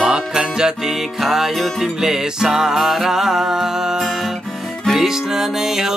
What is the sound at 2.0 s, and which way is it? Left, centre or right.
Music, centre.